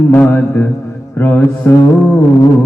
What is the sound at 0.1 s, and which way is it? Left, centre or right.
Mantra, left.